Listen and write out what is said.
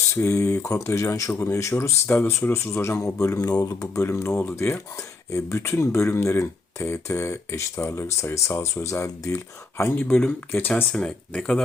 Kontenjan şokunu yaşıyoruz. Sizler de soruyorsunuz hocam o bölüm ne oldu, bu bölüm ne oldu diye. Bütün bölümlerin TYT, eşit ağırlık, sayısal, sözel, dil, hangi bölüm geçen sene ne kadar